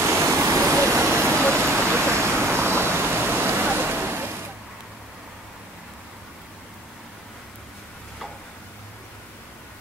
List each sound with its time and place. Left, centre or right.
0.0 s waterfall: right